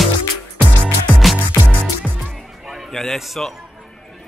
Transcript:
E adesso